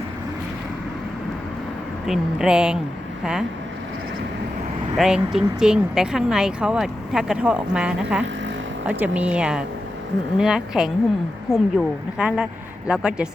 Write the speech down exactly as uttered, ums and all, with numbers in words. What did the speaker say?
กลิ่นแรงนะคะ แรงจริงๆแต่ข้างในเขาอะถ้ากระเทาะออกมานะคะเขาจะมีเนื้อแข็งหุ้มหุ้มอยู่นะคะแล้วเราก็จะ